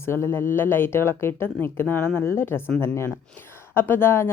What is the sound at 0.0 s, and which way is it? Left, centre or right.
Speech, left.